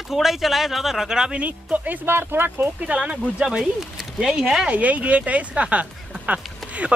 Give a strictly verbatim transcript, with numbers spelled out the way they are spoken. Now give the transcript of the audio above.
थोड़ा ही चलाया, ज्यादा रगड़ा भी नहीं। तो इस बार थोड़ा ठोक के चलाना, घुस जा भाई, यही है, यही गेट है इसका।